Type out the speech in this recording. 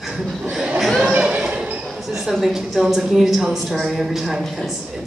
This is something Dylan's like, you need to tell the story every time because